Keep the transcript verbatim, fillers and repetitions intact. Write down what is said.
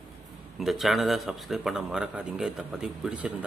இந்த சேனலை சப்ஸ்கிரைப் பண்ண மறக்காதீங்க. இந்த பதிவு பிடிச்சிருந்தா.